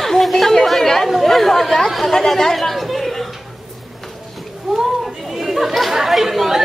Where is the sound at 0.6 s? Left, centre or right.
Centre.